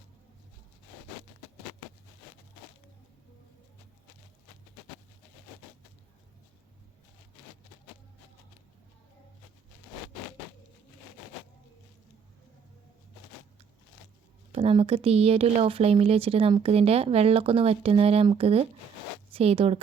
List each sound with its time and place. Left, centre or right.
14.5 s speech: centre